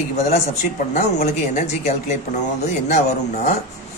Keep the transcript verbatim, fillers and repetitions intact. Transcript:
பதிலாக சப்ஸ்டியூட் பண்ணால் உங்களுக்கு எனர்ஜி கால்குலேட் பண்ணும்போது என்ன வரும்னா.